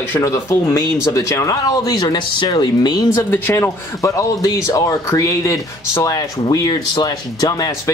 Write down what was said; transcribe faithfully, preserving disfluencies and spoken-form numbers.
Or the full memes of the channel. Not all of these are necessarily memes of the channel, but all of these are created slash weird slash dumbass.